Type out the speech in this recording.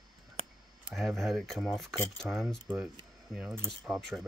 I have had it come off a couple times, but you know, it just pops right back.